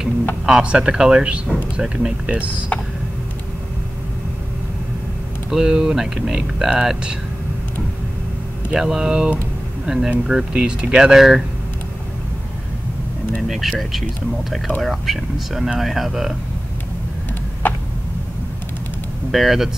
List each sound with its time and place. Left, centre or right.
0.5 s speech: centre
5.5 s speech: centre
8.7 s speech: centre
13.4 s speech: centre
17.6 s a sound: left
19.3 s speech: centre